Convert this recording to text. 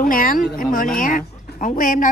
Luôn nè anh, em mời nè. Còn của em đâu?